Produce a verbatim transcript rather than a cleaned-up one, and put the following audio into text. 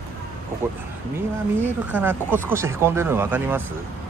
ここ身は見えるかな。ここ少しへこんでるの分かります？